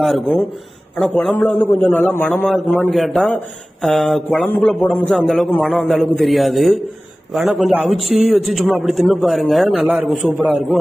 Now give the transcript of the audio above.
இருக்கும். ஆனால் குழம்புல வந்து கொஞ்சம் நல்லா மணமாக இருக்குமான்னு கேட்டால் குழம்புக்குள்ளே போடும்போது அந்த அளவுக்கு மணம் அந்த அளவுக்கு தெரியாது. வேணா கொஞ்சம் அவிச்சு வச்சு சும்மா அப்படி தின்னு பாருங்க, நல்லா இருக்கும், சூப்பராக இருக்கும்.